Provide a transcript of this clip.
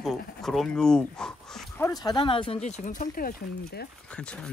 그럼요. 하루 자다 나와서인지 지금 상태가 좋는데요? 괜찮.